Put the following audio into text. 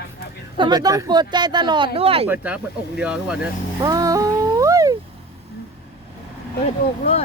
ทำไมต้องเปิดใจตลอดด้วย เปิดจ้าเปิดอกเดียวทุกวันเนี้ย โอ้ย เปิดอกเลย